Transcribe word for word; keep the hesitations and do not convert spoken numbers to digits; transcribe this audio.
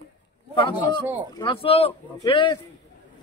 पाँच सौ, पाँच सौ एक।